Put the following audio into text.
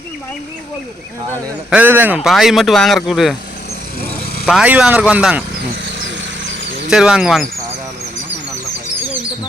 அதுதாங்க பாய் மட்டும் வாங்குற கூடு, பாய் வாங்குறதுக்கு வந்தாங்க. சரி வாங்க வாங்க.